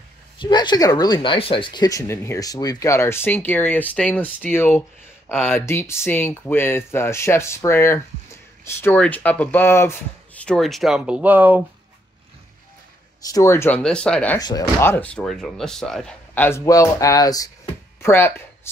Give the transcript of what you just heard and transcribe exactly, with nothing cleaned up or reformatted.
So we've actually got a really nice sized kitchen in here. So we've got our sink area, stainless steel, uh, deep sink with, uh, chef sprayer, storage up above, storage down below, storage on this side, actually a lot of storage on this side, as well as prep.